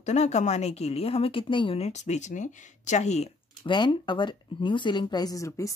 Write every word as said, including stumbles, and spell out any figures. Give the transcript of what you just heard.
उतना कमाने के लिए हमें कितने यूनिट्स बेचने चाहिए when our new selling price is rupees.